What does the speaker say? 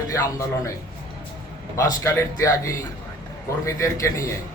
আন্দোলনে বাঁশখালীর ত্যাগী কর্মীদেরকে নিয়ে।